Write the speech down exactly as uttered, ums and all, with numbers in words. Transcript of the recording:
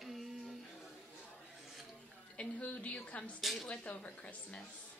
Mm. And who do you come stay with over Christmas?